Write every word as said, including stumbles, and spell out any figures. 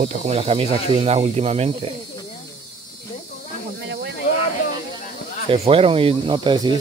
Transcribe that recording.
Como las camisas que unas últimamente. Se fueron y no te decidiste.